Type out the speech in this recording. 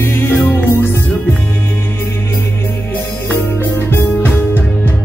Used to be.